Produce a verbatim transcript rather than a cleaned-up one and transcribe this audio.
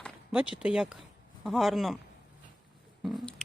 Бачите, як гарно.